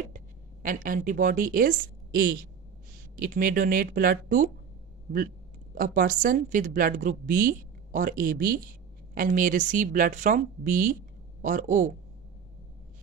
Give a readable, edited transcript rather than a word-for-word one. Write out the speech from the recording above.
And antibody is A. It may donate blood to a person with blood group B or AB and may receive blood from B or O.